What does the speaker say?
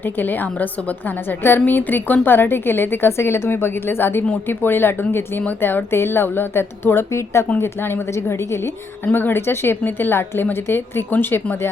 केले आमरससोबत खाण्यासाठी. तर मी त्रिकोण पराठे केले, ते कसे केले तुम्ही बघितलेच. आधी मोठी पोळी लाटून घेतली, मग त्यावर तेल लावलं, त्यात थोडं पीठ टाकून घेतलं आणि मग त्याची घडी केली आणि मग घडीच्या शेपने ते लाटले, म्हणजे ते त्रिकोण शेपमध्ये.